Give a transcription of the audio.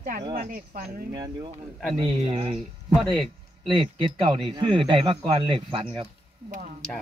จ้า หรือว่าเลขฝัน อันนี้พอได้เลข 79 นี่คือได้มาก่อนเลขฝันครับ บ่ ครั